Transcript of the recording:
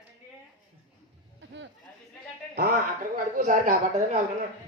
అక్కడికి అడుగు సార్ కాపాడదని వాళ్ళకన్నా.